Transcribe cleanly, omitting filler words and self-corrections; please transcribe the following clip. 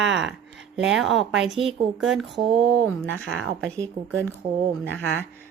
แล้วออกไปที่ Google Chrome นะคะ ออกไปที่ Google Chrome นะคะ